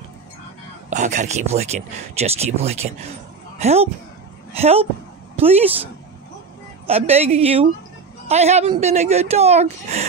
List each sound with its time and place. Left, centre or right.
0.8 s speech: right
6.9 s speech: right